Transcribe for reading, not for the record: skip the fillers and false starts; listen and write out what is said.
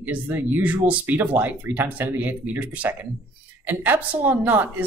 is the usual speed of light, 3 times 10 to the 8th meters per second. And epsilon naught is